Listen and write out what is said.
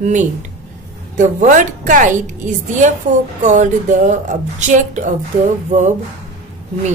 Made. The word kite is therefore called the object of the verb made.